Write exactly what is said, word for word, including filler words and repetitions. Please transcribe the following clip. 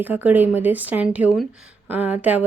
एका कढईमध्ये स्टँड ठेवून त्यावर.